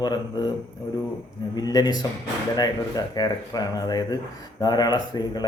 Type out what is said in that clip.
പറയുന്നത് ഒരു വില്ലനായിട്ടൊരു ക്യാരക്ടറാണ്. അതായത് ധാരാളം സ്ത്രീകളെ.